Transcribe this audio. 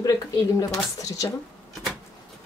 Bırakıp elimle bastıracağım.